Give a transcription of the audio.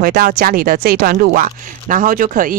回到家里的这一段路啊，然后就可以。